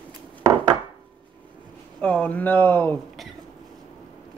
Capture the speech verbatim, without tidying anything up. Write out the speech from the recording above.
Oh no.